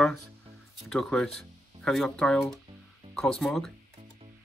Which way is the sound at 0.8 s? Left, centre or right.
Centre.